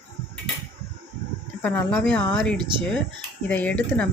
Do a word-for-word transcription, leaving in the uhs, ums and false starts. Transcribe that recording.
இப்போ நல்லாவே ஆறிடுச்சு. இதை எடுத்து நம்ம.